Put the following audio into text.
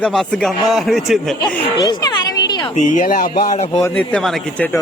మస్తు గమ్మ అనిపించింది. తీయలే అబ్బా, ఆడ ఫోన్ తీస్తే మనకి ఇచ్చేటోళ్ళు.